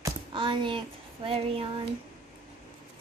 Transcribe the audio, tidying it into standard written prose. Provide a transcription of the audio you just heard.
Onyx, Flareon.